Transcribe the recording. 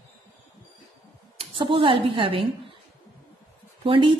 Suppose I'll be having 20.